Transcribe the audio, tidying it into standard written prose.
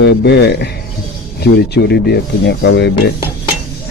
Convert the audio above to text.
KWB, curi-curi dia punya KWB.